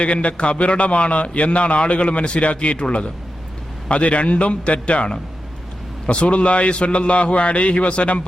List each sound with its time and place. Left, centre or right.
0.0 s a man's voice: left